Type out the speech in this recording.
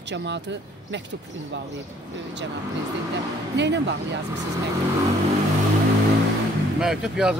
Cəmaatı məktub ünvanlayıb cənab prezidentə. Nə ilə bağlı yazmısınız məktubu? Məktub yazıb.